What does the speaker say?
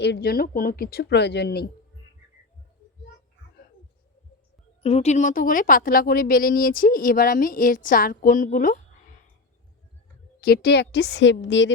এর জন্য কোনো কিছু প্রয়োজন নেই। রুটির মতো করে পাতলা করে বেলে নিয়েছি। এবার আমি এর চার কোণগুলো কেটে একটি শেপ দিয়ে দেব।